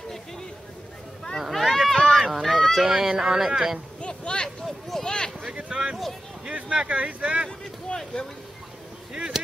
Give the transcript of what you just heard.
On it, Jen, on it, Jen. Take your time. Here's Maka, he's there. Use.